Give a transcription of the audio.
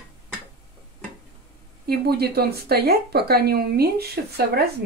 И будет он стоять, пока не уменьшится в размере.